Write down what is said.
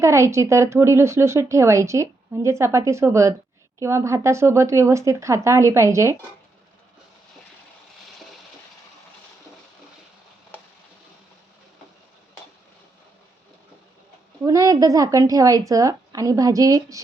करायची तर थोडी लुसलुशीत ठेवायची, म्हणजे चपातीसोबत किंवा भातासोबत व्यवस्थित खाता आली पाहिजे. पुन्हा एकदा झाकण ठेवायचं आणि भाजी.